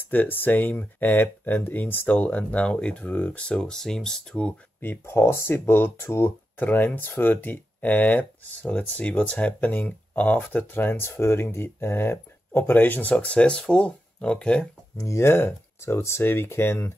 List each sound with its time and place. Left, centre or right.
0.0 s speech: left
3.4 s speech: centre
4.8 s speech: left; by 14.7 s centre
15.0 s speech: left